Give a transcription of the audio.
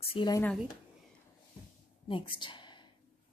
ये लाइन आ गई। नेक्स्ट।